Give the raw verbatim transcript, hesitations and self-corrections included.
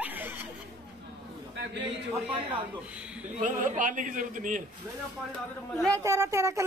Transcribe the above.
अब पानी डाल दो। पानी की जरूरत नहीं है। नहीं, पानी डालो तो ले तेरा तेरा।